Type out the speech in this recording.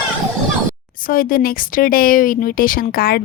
So ಇದು next day invitation card.